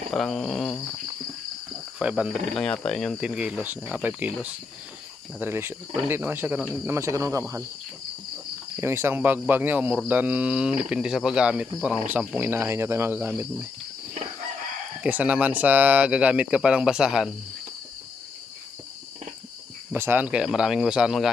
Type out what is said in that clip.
Parang 500 lang yata yun yung 10 kilos niya, 5 kilos. Not really sure. Pero hindi naman siya ganun kamahal. Yung isang bag-bag niya, more than, depende sa paggamit mo, parang 10 inahin niya tayo magagamit mo eh. Kaysa naman sa gagamit ka pa ng basahan. Basahan, kaya maraming basahan.